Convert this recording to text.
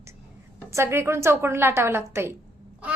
सगळीकडून चौकडून लाटावं लागतंय.